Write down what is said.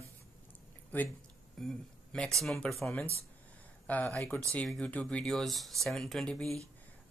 With maximum performance. I could see YouTube videos 720p.